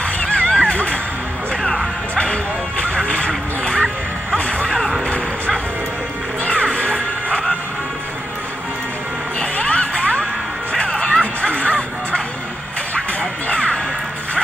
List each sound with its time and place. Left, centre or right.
0.0 s a sound: left
1.5 s music: centre
4.6 s music: centre
6.4 s music: left
9.4 s music: left
13.5 s music: left